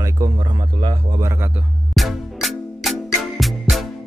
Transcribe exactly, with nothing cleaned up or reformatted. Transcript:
Assalamualaikum warahmatullahi wabarakatuh.